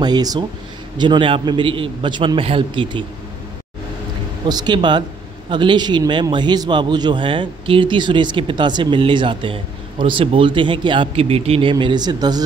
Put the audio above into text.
महेश हूँ, जिन्होंने आप में मेरी बचपन में हेल्प की थी। उसके बाद अगले सीन में महेश बाबू जो हैं कीर्ति सुरेश के पिता से मिलने जाते हैं और उससे बोलते हैं कि आपकी बेटी ने मेरे से 10,000।